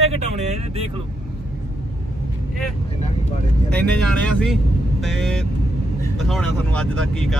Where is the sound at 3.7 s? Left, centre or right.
Centre.